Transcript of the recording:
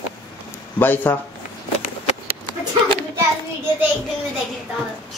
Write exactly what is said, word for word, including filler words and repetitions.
By सा। पचास पचास वीडियो तो एक दिन में देख लेता हूँ।